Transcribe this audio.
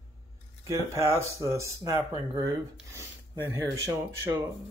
Get it past the snap ring groove. Then here, show.